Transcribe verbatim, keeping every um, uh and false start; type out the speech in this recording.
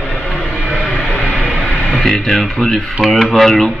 Okay, then put the forever loop.